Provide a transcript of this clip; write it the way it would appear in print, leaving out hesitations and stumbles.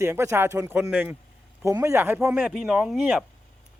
สียงประชาชนคนหนึ่งผมไม่อยากให้พ่อแม่พี่น้องเงียบ